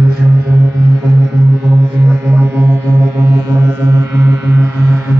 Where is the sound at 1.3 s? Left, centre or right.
Right.